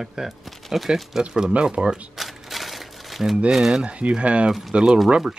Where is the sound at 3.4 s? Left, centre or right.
Centre.